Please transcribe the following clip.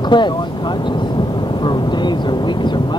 Go unconscious for days or weeks or months.